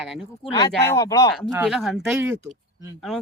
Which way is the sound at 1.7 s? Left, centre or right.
Centre.